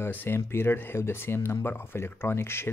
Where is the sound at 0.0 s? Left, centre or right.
Left.